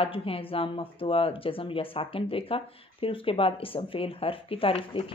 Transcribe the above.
जो हैं ज़म, मफ्तूहा, जज़म या साकिन देखा। फिर उसके बाद इसम फ़ेल हर्फ की तारीफ़ देखी।